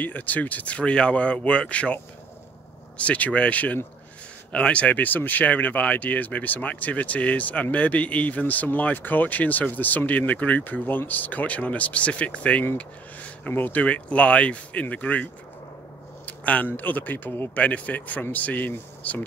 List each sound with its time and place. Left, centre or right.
0.0 s speech: left
3.0 s speech: left
12.7 s a sound: left
13.5 s speech: left
16.3 s a sound: left
16.7 s speech: left